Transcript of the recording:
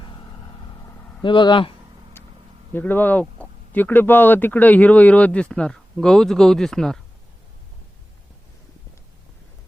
हे बघा, इकडे बघा, तिकडे बघा, तिकडे हिरवं हिरवं दिसणार, गहूच गहू दिसणार.